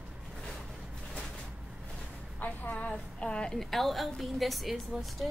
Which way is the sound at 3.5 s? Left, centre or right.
Centre.